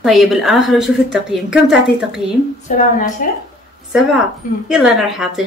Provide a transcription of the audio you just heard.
طيب الآن خلينا نشوف التقييم، كم تعطي تقييم؟ 7 من 10. 7. يلا أنا راح أعطيه.